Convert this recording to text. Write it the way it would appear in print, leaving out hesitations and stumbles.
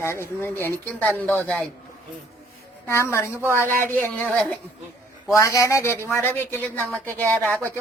എനിക്കും സന്തോഷമായി. ഞാൻ പറഞ്ഞു പോകാടി എന്ന് പറഞ്ഞു. പോകാനാ രതിമയുടെ വീട്ടിൽ നമുക്ക് കേറാ. കൊച്ചു.